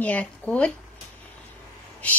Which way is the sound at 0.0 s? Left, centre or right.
Centre.